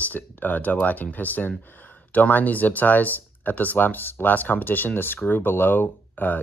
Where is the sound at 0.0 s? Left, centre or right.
Left.